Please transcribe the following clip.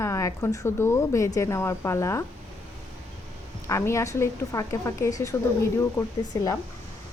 এখন শুধু ভেজে নেওয়ার পালা। আমি আসলে একটু ফাঁকে ফাঁকে এসে শুধু ভিডিও করতেছিলাম।